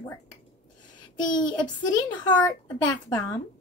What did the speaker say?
Work. The Obsidian Heart Bath Bomb.